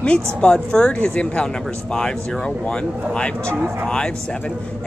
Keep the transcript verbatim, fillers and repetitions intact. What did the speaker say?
Meet Spudford. His impound number is five zero one five two five seven.